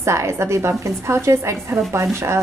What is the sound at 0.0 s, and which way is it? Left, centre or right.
A woman's voice, right.